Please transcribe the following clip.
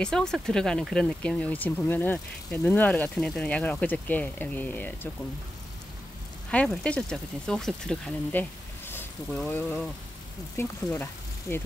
쏙쏙 들어가는 그런 느낌. 여기 지금 보면은 르누아르 같은 애들은 약을 엊그저께 여기 조금 하엽을 떼줬죠. 그치? 쏙쏙 들어가는데 요거 핑크 플로라 얘도.